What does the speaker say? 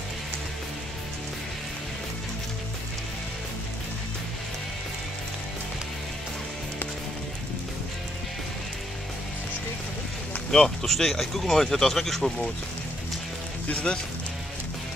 Ja, da stehe ich. Guck mal, hier, das weggeschwommen uns. Siehst du das?